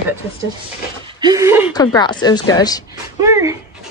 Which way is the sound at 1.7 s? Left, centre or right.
Centre.